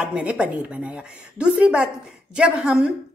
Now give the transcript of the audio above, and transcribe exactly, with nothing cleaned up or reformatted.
मैंने पनीर बनाया। दूसरी बात, जब हम